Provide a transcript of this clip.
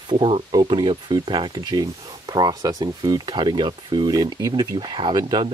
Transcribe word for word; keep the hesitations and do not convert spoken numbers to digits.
For opening up food packaging, processing food, cutting up food, and even if you haven't done